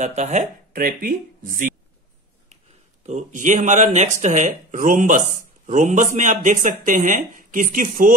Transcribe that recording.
जाता है ट्रेपीजियम। तो ये हमारा नेक्स्ट है रोम्बस। रोम्बस में आप देख सकते हैं कि इसकी 4